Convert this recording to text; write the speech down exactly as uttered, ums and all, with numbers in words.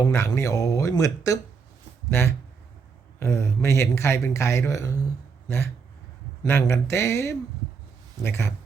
หนังนี่โอ้ยมืดตึ๊บ นะ เออไม่เห็นใครเป็นใครด้วยเออนะ นั่งกันเต็ม นะครับ